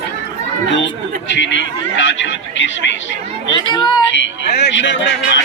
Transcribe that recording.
দুধ, চিনি, কাজু, কিশমিশ, মধু, ঘি সহ।